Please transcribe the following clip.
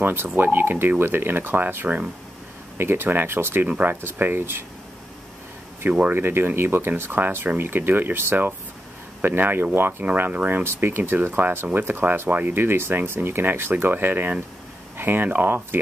Glimpse of what you can do with it in a classroom. They get to an actual student practice page. If you were going to do an ebook in this classroom, you could do it yourself, but now you're walking around the room speaking to the class and with the class while you do these things, and you can actually go ahead and hand off the